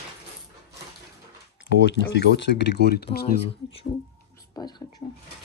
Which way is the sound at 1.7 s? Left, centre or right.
Left.